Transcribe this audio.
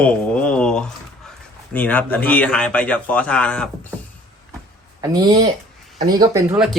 โห นี่นะครับ อันที่หายไปจาก Forza นะครับ อันนี้ก็เป็นธุรกิจ